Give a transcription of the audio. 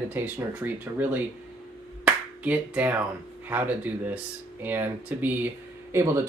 Meditation retreat to really get down how to do this and to be able to